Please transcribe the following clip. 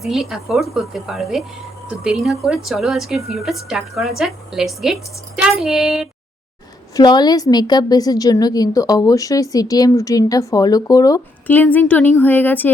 Easily afford করতে পারবে। তো দেরি না করে চলো আজকের ভিডিওটা স্টার্ট করা যাক। Let's get started. Flawless makeup বেসের জন্য কিন্তু অবশ্যই সিটিএম রুটিনটা ফলো করো। ক্লিনজিং টোনিং হয়ে গেছে।